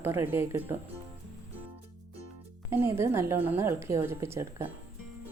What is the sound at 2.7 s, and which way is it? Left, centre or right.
A woman's voice, centre.